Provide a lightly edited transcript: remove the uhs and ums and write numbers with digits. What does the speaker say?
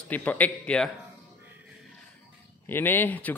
tipe X ya. Ini juga.